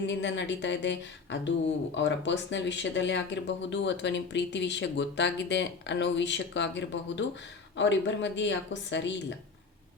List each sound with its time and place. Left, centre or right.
0.1 s speech: left